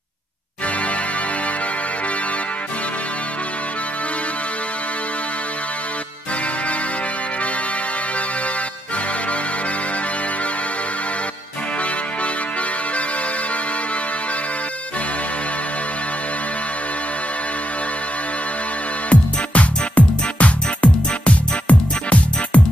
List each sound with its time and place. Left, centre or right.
19.0 s music: left